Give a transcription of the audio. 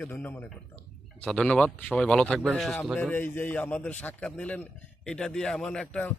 ধন্য মনে করতাম। আচ্ছা, ধন্যবাদ। সবাই ভালো থাকবেন, সুস্থ থাকবেন। এই যে আমাদের সাক্ষাৎ নিলেন, এটা দিয়ে এমন একটা।